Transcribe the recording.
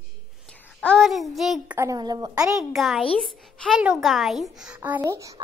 और ये अरे मतलब अरे guys, hello guys, अरे।